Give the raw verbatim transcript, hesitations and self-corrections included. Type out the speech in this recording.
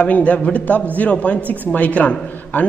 Having the width of zero point six micron and.